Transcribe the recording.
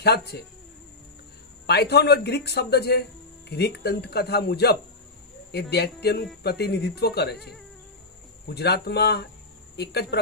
પ્રખ્યાત છે. પાયથોન એક ગ્રીક શબ્દ છે. ગ્રીક દંતકથા મુજબ એ દૈત્યનું પ્રતિનિધિત્વ કરે છે. ગુજરાતમાં એક જ.